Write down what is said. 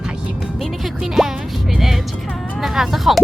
ถ่ายคลิปนี่คือ Queen Ash Queen Edge ค่ะ นะคะเจ้าของ